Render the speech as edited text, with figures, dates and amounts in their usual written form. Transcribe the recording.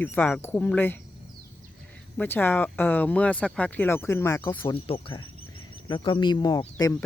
ฝ่าคลุมเลย เมื่อเช้าเมื่อสักพักที่เราขึ้นมาก็ฝนตกค่ะ แล้วก็มีหมอกเต็มไป